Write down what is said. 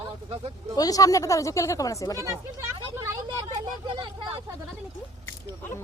ওই যে সামনে একটা তার ওই যে কেলকা কেমন আছে মাটিতে।